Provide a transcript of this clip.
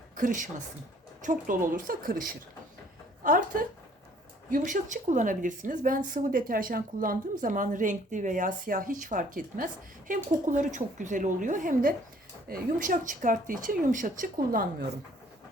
Kırışmasın. Çok dolu olursa kırışır. Artı yumuşatıcı kullanabilirsiniz. Ben sıvı deterjan kullandığım zaman renkli veya siyah hiç fark etmez. Hem kokuları çok güzel oluyor hem de yumuşak çıkarttığı için yumuşatıcı kullanmıyorum.